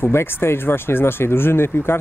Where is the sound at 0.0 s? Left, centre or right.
Left.